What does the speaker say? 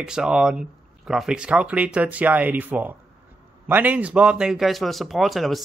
On Graphics Calculator TI-84. My name is Bob, thank you guys for the support, and I will